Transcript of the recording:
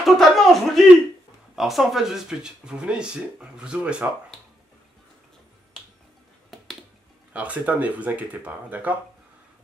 Totalement, je vous le dis. Alors ça, en fait, je vous explique. Vous venez ici, vous ouvrez ça. Alors c'est un nez, vous inquiétez pas, hein, d'accord?